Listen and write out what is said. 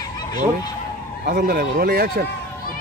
Rolling. Asam rolling action.